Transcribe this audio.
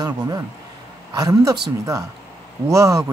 보면 아름답습니다. 우아하고.